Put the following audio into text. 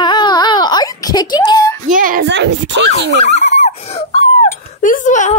Are you kicking him? Yes, I was kicking him. This is what